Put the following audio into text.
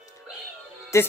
This